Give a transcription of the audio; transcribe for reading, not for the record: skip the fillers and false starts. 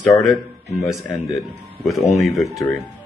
Start it and must end it with only victory.